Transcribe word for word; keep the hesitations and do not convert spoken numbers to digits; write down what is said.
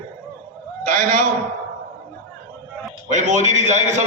काय नाव? म्हणजे मोदींनी जाहीर सभेत.